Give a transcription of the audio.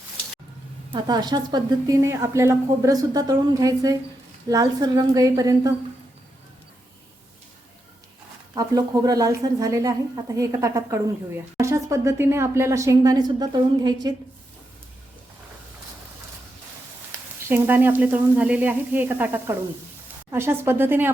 आता अशाच पद्धतीने आपल्याला खोबरंसुद्धा तळून घ्यायचं आहे लालसर रंग येईपर्यंत. आपलं खोबरं लालसर झालेलं आहे. आता हे एका ताटात काढून घेऊया. अशाच पद्धतीने आपल्याला शेंगदाणेसुद्धा तळून घ्यायचे. शेंगदाणे आपले तळून झालेले आहेत, हे एका ताटात काढून घेऊ. अशाच पद्धतीने.